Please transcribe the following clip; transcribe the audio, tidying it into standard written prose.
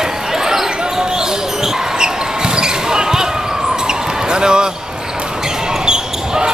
Yeah, Noah.